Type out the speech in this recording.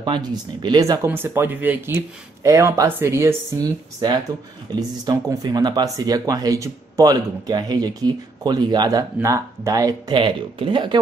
Com a Disney, beleza? Como você pode ver aqui, é uma parceria sim, certo? Eles estão confirmando a parceria com a rede Polygon, que é a rede aqui coligada na da Ethereum, que é